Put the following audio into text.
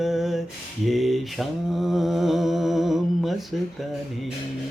ये शाम मस्तानी.